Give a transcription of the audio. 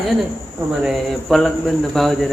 છે ને અમારે પલકબેન ભાવ જરા.